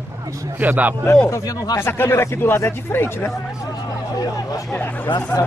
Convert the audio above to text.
Filha da puta. Essa câmera aqui do lado é de frente, né? Graças a